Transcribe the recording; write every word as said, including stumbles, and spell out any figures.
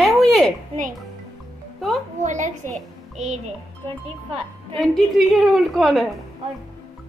मैं हूँ ये? नहीं। तो? वो अलग से एज है, twenty five. Twenty three year old कौन है? और।